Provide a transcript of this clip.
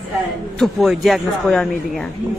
Тупой, diagnoz qo'yolmaydigan.